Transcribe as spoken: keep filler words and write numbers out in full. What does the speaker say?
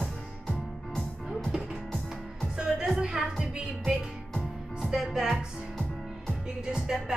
So it doesn't have to be big step backs. You can just step back.